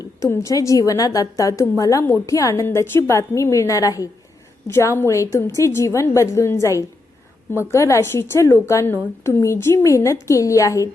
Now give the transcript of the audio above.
तुमच्या जीवनात आता तुम्हाला मोठी आनंदाची बातमी मिळणार आहे, ज्यामुळे तुमचे जीवन बदलून जाईल. मकर राशीच्या लोकांनो, तुम्ही जी मेहनत केली आहे.